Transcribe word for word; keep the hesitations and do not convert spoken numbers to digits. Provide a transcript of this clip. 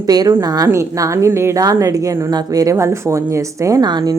పేరు నాని. నాని లేడా అని అడిగాను, నాకు వేరే వాళ్ళు ఫోన్ చేస్తే నాని.